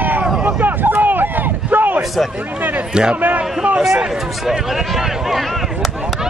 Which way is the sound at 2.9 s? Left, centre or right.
Right.